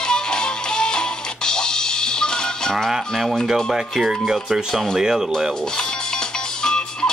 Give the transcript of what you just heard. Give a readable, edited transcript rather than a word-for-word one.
Alright, now we can go back here and go through some of the other levels.